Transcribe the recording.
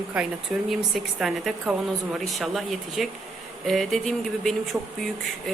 Kaynatıyorum. 28 tane de kavanozum var. İnşallah yetecek. Dediğim gibi benim çok büyük